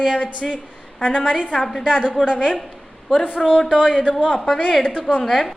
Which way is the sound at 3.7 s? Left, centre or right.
Centre.